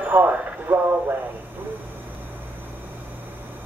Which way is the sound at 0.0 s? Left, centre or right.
Right.